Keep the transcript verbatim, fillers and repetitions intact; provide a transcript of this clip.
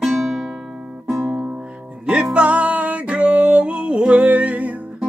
And if I go away,